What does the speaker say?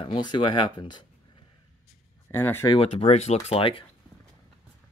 And we'll see what happens. And I'll show you what the bridge looks like.